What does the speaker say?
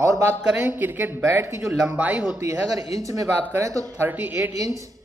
और बात करें क्रिकेट बैट की जो लंबाई होती है, अगर इंच में बात करें तो 38 इंच।